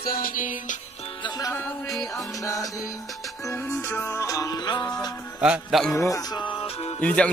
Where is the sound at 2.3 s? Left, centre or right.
Left.